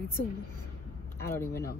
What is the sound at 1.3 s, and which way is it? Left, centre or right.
Speech, centre.